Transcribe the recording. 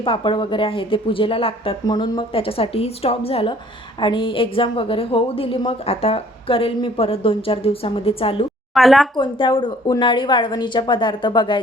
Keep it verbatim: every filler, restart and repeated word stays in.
पापड वगैरे आहे ते पूजेला लागतात, म्हणून मग त्याच्यासाठीही स्टॉप झालं आणि एक्झाम वगैरे होऊ दिली. मग आता करेल मी परत दोन चार दिवसामध्ये चालू. मला कोणत्या उड उन्हाळी वाळवणीच्या पदार्थ बघायचे.